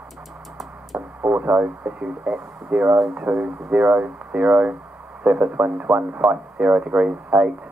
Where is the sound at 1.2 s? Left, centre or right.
Right.